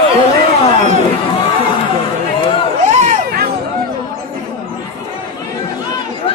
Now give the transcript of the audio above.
Keluar.